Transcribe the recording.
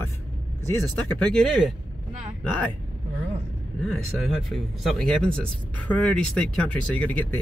Because he hasn't stuck a pig yet, have you? No. No. All right. No, so hopefully something happens. It's pretty steep country, so you've got to get the